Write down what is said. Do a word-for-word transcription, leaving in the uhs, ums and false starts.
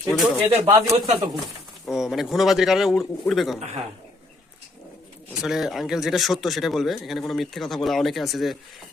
কিন্তু এদের বাজি অত্যন্ত ঘুম। ও, মানে ঘনবাজির কারণে উড়- উড়বে কম। হ্যাঁ। আসলে আঙ্কেল যেটা সত্য সেটা বলবে, এখানে কোনো মিথ্যে কথা বলা, অনেকে আছে যে।